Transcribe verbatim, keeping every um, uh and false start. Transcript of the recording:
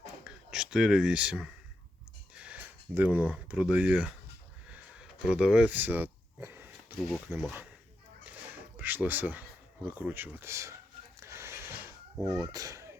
чотири вісім. Дивно, продає продавець, а трубок нема. Прийшлося викручуватися. От.